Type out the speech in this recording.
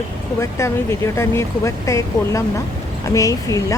খুব একটা আমি ভিডিওটা নিয়ে খুব একটা করলাম না, আমি এই ফিরলাম।